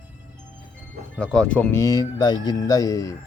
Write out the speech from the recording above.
แล้วก็ช่วงนี้ได้ยินได้